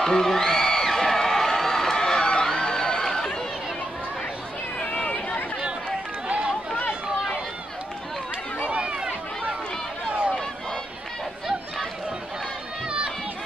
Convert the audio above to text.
Cleveland.